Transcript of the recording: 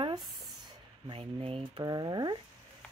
My neighbor.